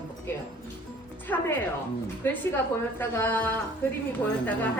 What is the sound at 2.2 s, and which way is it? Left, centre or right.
A woman's voice, centre.